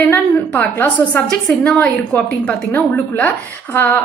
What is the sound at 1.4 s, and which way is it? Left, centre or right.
A woman's voice, centre.